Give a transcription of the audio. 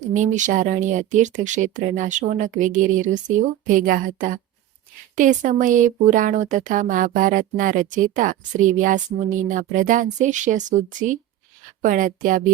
નૈમિષારણ્ય તીર્થક્ષેત્રના શૌનક વગેરે ઋષિઓ ભેગા હતા. તે સમયે પુરાણો તથા મહાભારતના રચયિતા શ્રી વ્યાસ મુનિના પ્રધાન શિષ્ય સૂતજી પણ ત્યાં.